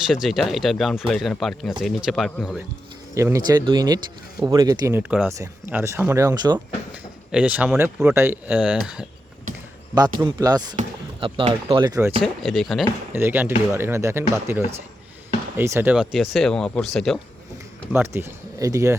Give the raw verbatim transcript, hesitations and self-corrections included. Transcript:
যেটা, এটা ground floor, এখানে পার্কিং আছে, নিচে পার্কিং হবে এবং নিচে দুই ইউনিট, উপরে গিয়ে তিন ইউনিট করা আছে। আর সামনের অংশ, এই যে সামনে পুরোটাই বাথরুম প্লাস আপনার টয়লেট রয়েছে। এই যে এখানে, এদিকে ক্যান্টিলিভার, এখানে দেখেন বাতি রয়েছে, এই সাইডে বাতি আছে এবং অপর সাইডেও বাড়তি। এইদিকে।